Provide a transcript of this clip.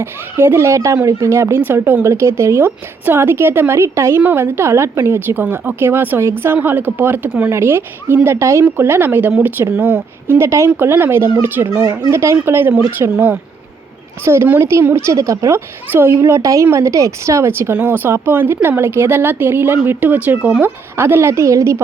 எது லேட்டாக முடிப்பீங்க அப்படின்னு சொல்லிட்டு உங்களுக்கே தெரியும். ஸோ அதுக்கேற்ற மாதிரி டைமை வந்துட்டு அலாட் பண்ணி வச்சுக்கோங்க, ஓகேவா? ஸோ எக்ஸாம் ஹாலுக்கு போகிறதுக்கு முன்னாடியே இந்த டைமுக்குள்ளே நம்ம இதை முடிச்சிடணும், இந்த டைமுக்குள்ளே நம்ம இதை முடிச்சிடணும், இந்த டைமுக்குள்ளே இதை முடிச்சிடணும். ஸோ இது மூணுத்தையும் முடிச்சதுக்கப்புறம் ஸோ இவ்வளோ டைம் வந்துட்டு எக்ஸ்ட்ரா வச்சுக்கணும். ஸோ அப்போ வந்துட்டு நம்மளுக்கு எதெல்லாம் தெரியலன்னு விட்டு வச்சுருக்கோமோ அதெல்லாத்தையும் எழுதி.